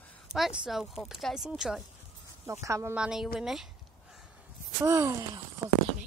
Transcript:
Right, so hope you guys enjoy. No cameraman here with me. Oh, God damn it.